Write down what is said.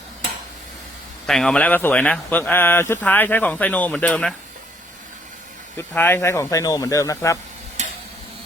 แต่งออกมาแล้วก็สวยนะเพิ่งชุดท้ายใช้ของไซโนเหมือนเดิมนะ ชุดท้ายใช้ของไซโนเหมือนเดิมนะครับ